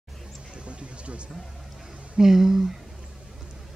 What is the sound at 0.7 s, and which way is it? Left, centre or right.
Music, right.